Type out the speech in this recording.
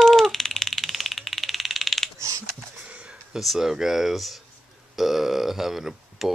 What's up, guys? Having a